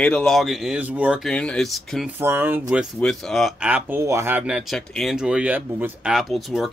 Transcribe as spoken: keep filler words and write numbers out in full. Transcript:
Data logging is working. It's confirmed with, with uh, Apple. I have not checked Android yet, but with Apple it's working.